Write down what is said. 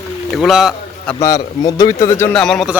এগুলা আপনার মধ্যবিত্তদের জন্য, আমার মতো।